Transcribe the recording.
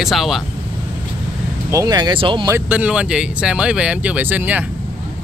Sau ạ. 4.000 cây số mới tinh luôn anh chị. Xe mới về em chưa vệ sinh nha.